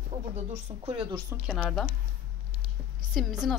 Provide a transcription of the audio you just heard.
Bu burada dursun, kuruyor dursun kenarda. Simimizi nasıl